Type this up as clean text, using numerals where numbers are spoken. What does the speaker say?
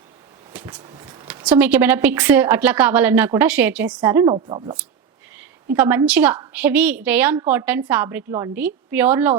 So మీకు ఏమైనా pics అట్లా కావాలన్నా కూడా షేర్ చేస్తారు, నో ప్రాబ్లం. ఇంకా మంచిగా heavy rayon cotton ఫ్యాబ్రిక్లో అండి, ప్యూర్లో.